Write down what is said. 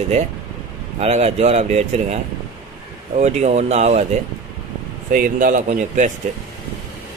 இது அழகாக ஜோராக அப்படி வச்சுருங்க, ஒட்டிக்கும் ஒன்றும் ஆகாது. ஸோ இருந்தாலும் கொஞ்சம் பேஸ்ட்டு.